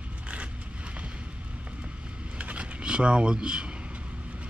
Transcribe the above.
Salads.